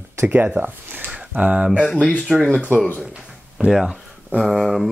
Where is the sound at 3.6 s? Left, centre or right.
Centre.